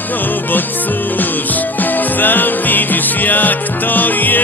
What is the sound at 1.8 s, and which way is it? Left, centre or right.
Music, left.